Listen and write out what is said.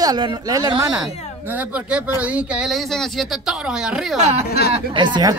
La hermana. No sé por qué, pero dicen que a él le dicen el 7 toros allá arriba. Es cierto.